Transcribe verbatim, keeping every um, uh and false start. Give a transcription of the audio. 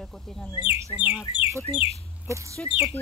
Ko tinanim. So mga puti, sweet potato.